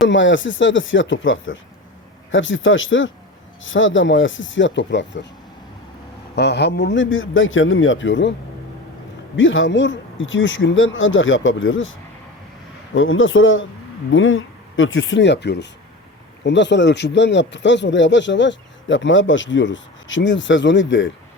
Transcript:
Mayası sadece siyah topraktır. Hepsi taştır. Sade mayası siyah topraktır. Ha, hamurunu ben kendim yapıyorum. Bir hamur 2-3 günden ancak yapabiliriz. Ondan sonra bunun ölçüsünü yapıyoruz. Ondan sonra ölçüden yaptıktan sonra yavaş yavaş yapmaya başlıyoruz. Şimdi sezonu değil.